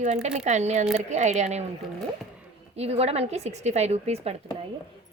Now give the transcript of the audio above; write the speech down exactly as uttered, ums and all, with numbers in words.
ఇవంటే మీకు అన్ని అందరికీ ఐడియానే ఉంటుంది. ఇవి కూడా మనకి sixty five rupees పడుతున్నాయి.